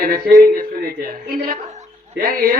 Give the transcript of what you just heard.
Shaving చేసుకుని. ఎందులకు? ఏ?